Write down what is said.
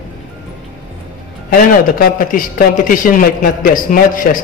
I don't know, the competition might not be as much as